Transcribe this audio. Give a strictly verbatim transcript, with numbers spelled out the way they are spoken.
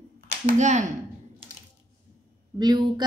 Gun. Blue.